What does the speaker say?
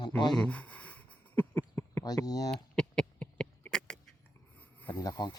อ้อย อ้อยเงี้ย อันนี้ละของ